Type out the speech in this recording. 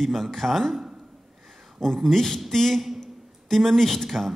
Die man kann und nicht die, die man nicht kann.